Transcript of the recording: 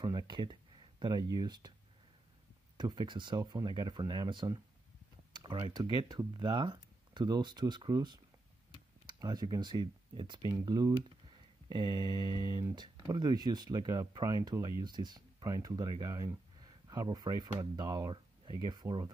From a kit that I used to fix a cell phone. I got it from Amazon. All right, to get to those two screws, as you can see, it's been glued. And what I do is use like a prying tool. I use this prying tool that I got in Harbor Freight for $1. I get four of